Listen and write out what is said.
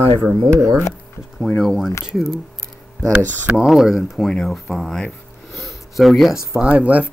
Or more is 0.012. That is smaller than 0.05. So yes, 5 left.